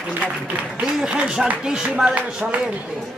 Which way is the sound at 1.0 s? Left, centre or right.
Centre.